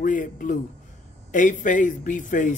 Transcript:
Red, blue. A phase, B phase.